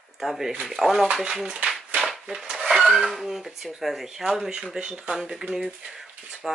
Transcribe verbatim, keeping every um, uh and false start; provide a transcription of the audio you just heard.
Da will ich mich auch noch ein bisschen mit begnügen, beziehungsweise ich habe mich schon ein bisschen dran begnügt. Und zwar